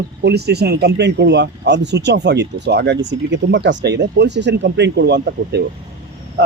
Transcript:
Police station complaint ಕೊಡುವ, ಅದು switch off ಆಗಿತ್ತು. ಸೊ ಹಾಗಾಗಿ ಸಿಗಲಿಕ್ಕೆ ತುಂಬ ಕಷ್ಟ ಇದೆ. Police station complaint ಕೊಡುವ ಅಂತ ಕೊಟ್ಟೆವು.